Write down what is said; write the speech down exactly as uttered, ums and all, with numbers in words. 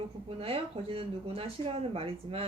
구분하여 거지는 누구나 싫어하는 말이지만.